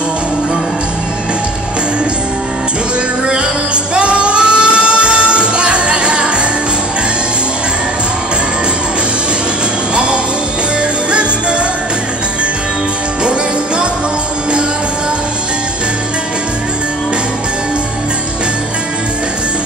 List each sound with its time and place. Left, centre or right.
3.9 s music: right
9.9 s music: right
13.2 s music: right